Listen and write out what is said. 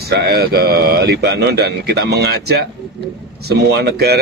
Israel ke Libanon dan kita mengajak semua negara.